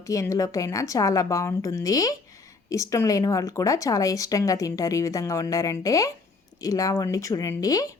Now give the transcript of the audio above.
ఎందులోకైనా చాలా బాగుంటుంది. ఇష్టం లేని వాళ్ళు కూడా చాలా ఇష్టంగా తింటారు ఈ విధంగా వండారంటే. ఇలా వండి చూడండి.